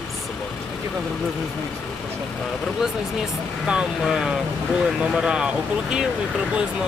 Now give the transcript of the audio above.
З собою. Який там приблизний зміст? Про що? Приблизний зміст там були номера округів і приблизно.